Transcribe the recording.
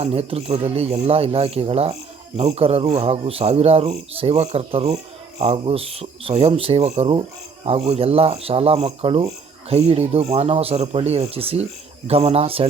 ನೇತೃತ್ವದಲ್ಲಿ ಎಲ್ಲ ಇಲಾಖೆಗಳ ನೌಕರರು ಹಾಗೂ ಸಾವಿರಾರು ಸೇವಾಕರ್ತರು ಹಾಗೂ ಸ್ವಯಂ ಸೇವಕರು ಹಾಗೂ ಎಲ್ಲ ಶಾಲಾ ಮಕ್ಕಳು ಕೈ ಹಿಡಿದು ಮಾನವ ಸರಪಳಿ ರಚಿಸಿ ಗಮನ.